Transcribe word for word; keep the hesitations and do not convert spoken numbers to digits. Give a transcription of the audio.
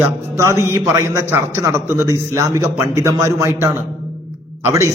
ഉസ്താദ് ഈ പറയുന്ന ചർച്ച നടത്തുന്നത് ഇസ്ലാമിക പണ്ഡിതന്മാരുമായിട്ടാണ്. അവിടെ.